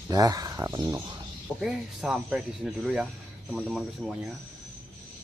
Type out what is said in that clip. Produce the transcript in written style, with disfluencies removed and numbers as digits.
Dah, penuh. Oke, sampai di sini dulu ya teman-teman semuanya.